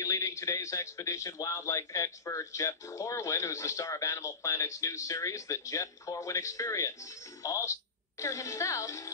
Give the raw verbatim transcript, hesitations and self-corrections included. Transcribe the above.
Leading today's expedition, wildlife expert Jeff Corwin, who's the star of Animal Planet's new series, The Jeff Corwin Experience. Also himself.